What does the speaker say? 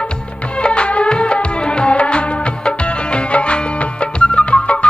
(no speech)